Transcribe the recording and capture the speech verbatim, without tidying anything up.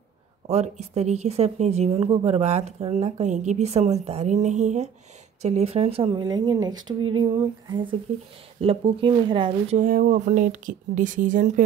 और इस तरीके से अपने जीवन को बर्बाद करना कहीं की भी समझदारी नहीं है। चलिए फ्रेंड्स, हम मिलेंगे नेक्स्ट वीडियो में। कहें से कि लप्पू की मेहरारू जो है वो अपने डिसीजन पे।